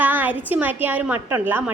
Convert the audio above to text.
ആ അരിച്ച് മാറ്റിയ ആ ഒരു മട്ടുണ്ടല്ലോ, ആ.